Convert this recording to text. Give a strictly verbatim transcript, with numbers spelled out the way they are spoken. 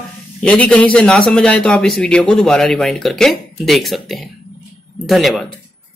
यदि कहीं से ना समझ आए तो आप इस वीडियो को दोबारा रिवाइंड करके देख सकते हैं। धन्यवाद।